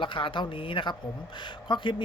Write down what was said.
ราคาเท่านี้นะครับผมก็คลิป